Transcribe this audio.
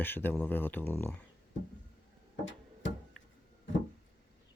Ще де воно виготовлено.